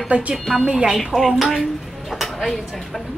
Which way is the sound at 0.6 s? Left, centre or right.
Centre.